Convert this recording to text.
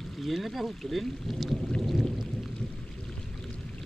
තියෙන්න එපා හුත්තු දෙන්න.